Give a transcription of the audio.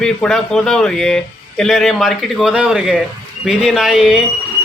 ಕುಡ್ಯಾಕೆ ಹೋದವ್ರಿಗೆ, ಎಲ್ಲರೇ ಮಾರ್ಕೆಟಿಗೆ ಹೋದವರಿಗೆ ಬೀದಿ ನಾಯಿ.